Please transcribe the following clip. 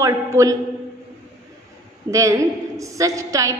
Called pull. Then such type.